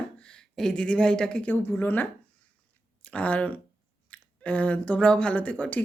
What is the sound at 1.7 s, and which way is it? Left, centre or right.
Speech, left.